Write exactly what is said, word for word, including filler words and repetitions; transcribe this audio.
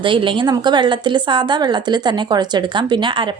ഇല്ലെങ്കിൽ നമുക്ക് വെള്ളത്തിൽ, സാധാ വെള്ളത്തിൽ തന്നെ കുഴച്ചെടുക്കാം. പിന്നെ അര.